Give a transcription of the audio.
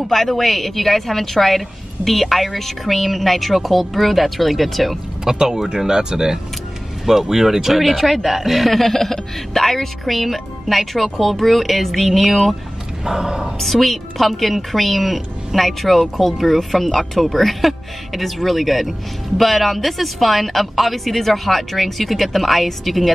By the way, if you guys haven't tried the Irish Cream Nitro Cold Brew, that's really good too. I thought we were doing that today, but we already tried that. We already tried that. Yeah. The Irish Cream Nitro Cold Brew is the new sweet pumpkin cream nitro cold brew from October. It is really good. But this is fun. Obviously these are hot drinks. You could get them iced. You can get